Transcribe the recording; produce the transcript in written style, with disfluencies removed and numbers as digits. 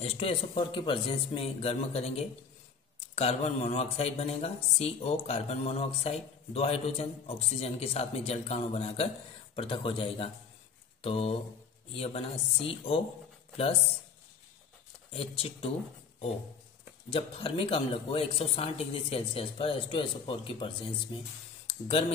H2SO4 की presence में गर्म करेंगे, कार्बन मोनोऑक्साइड बनेगा, CO carbon monoxide, दो हाइड्रोजन ऑक्सीजन के साथ में जल का अणु बनाकर पृथक हो जाएगा। तो यह बना CO plus H2O। जब फार्मिक अम्ल को 160 डिग्री सेल्सियस पर H2SO4 की प्रेजेंस में गर्म।